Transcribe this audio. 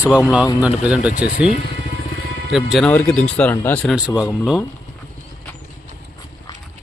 భాగంలో ఉందండి ప్రజెంట్ వచ్చేసి. రేపు జనవరికి దించుతారంట సిమెంట్స్ భాగంలో.